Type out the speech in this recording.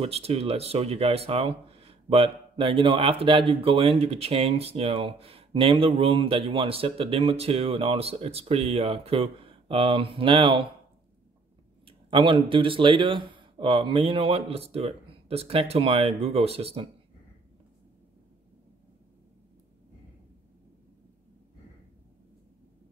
Switch to, let's show you guys how. But then, you know, after that you go in, you could change, you know, name the room that you want to set the dimmer to, and all this. It's pretty cool. Now I'm going to do this later. You know what? Let's do it. Let's connect to my Google Assistant.